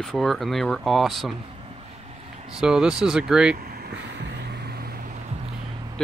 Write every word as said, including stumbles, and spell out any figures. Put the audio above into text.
Before, and they were awesome. So this is a great